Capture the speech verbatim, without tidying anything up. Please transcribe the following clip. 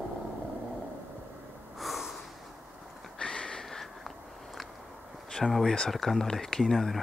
Ya me voy acercando a la esquina de nuestro.